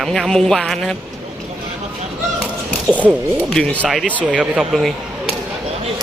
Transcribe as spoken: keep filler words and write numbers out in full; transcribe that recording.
ามงามวงวานนะครับ โอ้โห ดึงซ้ายได้สวยครับพี่ท็อปตรงนี้